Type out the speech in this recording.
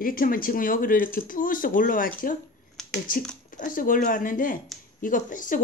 이렇게 하면 지금 여기로 이렇게 뿌쑥 올라왔죠? 뿌쑥 올라왔는데 이거 뿌쑥.